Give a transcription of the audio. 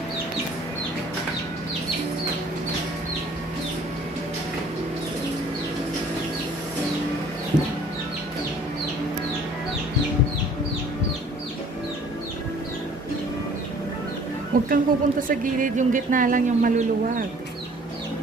Huwag kang pupunta sa gilid, yung gitna lang yung maluluwag.